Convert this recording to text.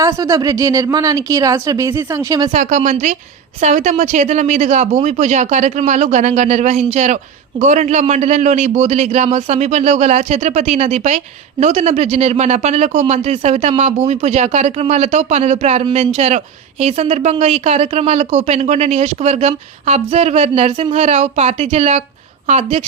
శాశ్వత బ్రిడ్జి నిర్మాణానికి రాష్ట్ర బీసీ సంక్షేమ శాఖ మంత్రి సవితమ్మ చేతుల మీదుగా భూమి పూజ కార్యక్రమాలు ఘనంగా నిర్వహించారు. గోరంట్ల మండలంలోని బూదిలి గ్రామ సమీపంలో గల ఛత్రపతి నదిపై నూతన బ్రిడ్జి నిర్మాణ పనులకు మంత్రి సవితమ్మ భూమి పూజ కార్యక్రమాలతో పనులు ప్రారంభించారు. ఈ సందర్భంగా ఈ కార్యక్రమాలకు పెనుగొండ నియోజకవర్గం అబ్జర్వర్ నరసింహారావు, పార్టీ జిల్లా అధ్యక్ష.